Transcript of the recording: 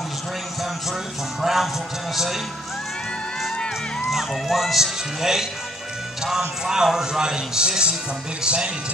His dream come true from Brownsville, Tennessee. Number 168, Tom Flowers riding Sissy from Big Sandy,